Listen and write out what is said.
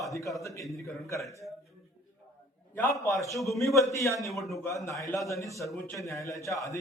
अधिकाराचं केंद्रीकरण करायचं. या पार्श्वभूमीवरती या निवडणुका नाईलाजाने सर्वोच्च न्यायालयाच्या आदेश.